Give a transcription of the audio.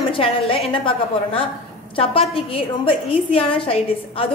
நம்ம சேனலில் என்ன பார்க்க போகிறோன்னா, சப்பாத்திக்கு ரொம்ப ஈஸியான சைடிஷ், அது.